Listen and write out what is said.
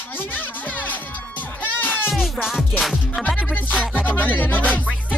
She rockin'. I'm about to rip this track like I'm running in a race.